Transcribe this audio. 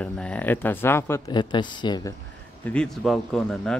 Это запад, это север. Вид с балкона на